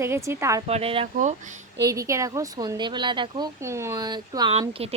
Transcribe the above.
গেছি। তারপরে দেখো এইদিকে দেখো সন্ধেবেলা দেখো একটু আম কেটে।